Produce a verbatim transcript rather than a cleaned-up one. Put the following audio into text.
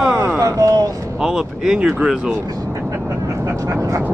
All up in your grizzle.